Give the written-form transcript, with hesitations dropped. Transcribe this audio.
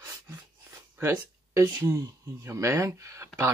This is your man.